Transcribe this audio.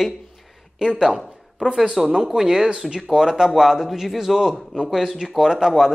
Então, professor, não conheço de cor a tabuada do divisor, não conheço de cor a tabuada